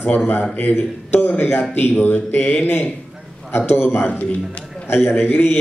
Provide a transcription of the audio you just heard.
Transformar el todo negativo de TN a todo Macri. Hay alegría.